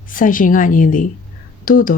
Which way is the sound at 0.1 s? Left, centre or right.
Left.